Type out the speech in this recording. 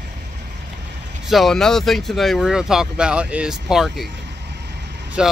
So another thing today we're going to talk about is parking. So